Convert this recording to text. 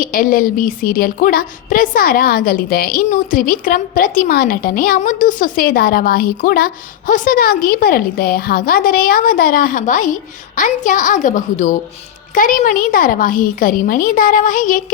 LLB serial ಕೂಡ ಪ್ರಸಾರ ಆಗಲಿದೆ. ಇನ್ನು ತ್ರಿವಿಕ್ರಮ್ ಪ್ರತಿಮಾ ನಟನೆಯ ಮುದ್ದು ಸೊಸೆ ಧಾರಾವಾಹಿ ಕೂಡ ಹೊಸದಾಗಿ ಬರಲಿದೆ. ಹಾಗಾದರೆ ಯಾವ ಧಾರಾವಾಹಿ ಅಂತ್ಯ ಆಗಬಹುದು? ಕರಿಮಣಿ ಧಾರಾವಾಹಿ. ಕರಿಮಣಿ ಧಾರಾವಾಹಿಗೆ.